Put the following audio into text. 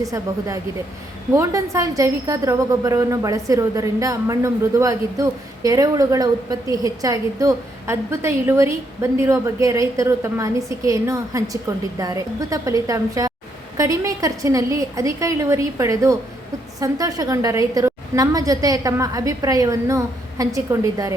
ವೀಕ್ಷಿಸಬಹುದಾಗಿದೆ. Golden soil ಜೈವಿಕ ದ್ರವ ಗೊಬ್ಬರವನ್ನು ಬಳಸಿರುವುದರಿಂದ ಮಣ್ಣು ಮೃದುವಾಗಿದ್ದು, ಎರೆಹುಳುಗಳ ಉತ್ಪತ್ತಿ ಹೆಚ್ಚಾಗಿದ್ದು, ಅದ್ಭುತ ಇಳುವರಿ ಬಂದಿರುವ ಬಗ್ಗೆ ರೈತರು ತಮ್ಮ ಅನಿಸಿಕೆಯನ್ನು ಹಂಚಿಕೊಂಡಿದ್ದಾರೆ. ಅದ್ಭುತ ಫಲಿತಾಂಶ, ಕಡಿಮೆ ಖರ್ಚಿನಲ್ಲಿ ಅಧಿಕ ಇಳುವರಿ ಪಡೆದು ಸಂತೋಷಗೊಂಡ ರೈತರು ನಮ್ಮ ಜೊತೆ ತಮ್ಮ ಅಭಿಪ್ರಾಯವನ್ನು ಹಂಚಿಕೊಂಡಿದ್ದಾರೆ.